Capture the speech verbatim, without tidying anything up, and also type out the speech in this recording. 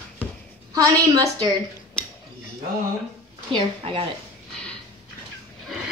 Honey mustard. Yum. Here, I got it.